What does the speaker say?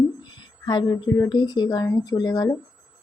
High রোডে রোডেই, সেই কারণে চলে গেল।